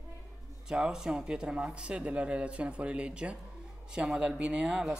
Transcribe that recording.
Ciao, siamo Pietro e Max della redazione Fuorilegge. Siamo ad Albinea, alla